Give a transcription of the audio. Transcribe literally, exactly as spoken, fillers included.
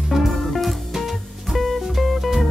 (no speech)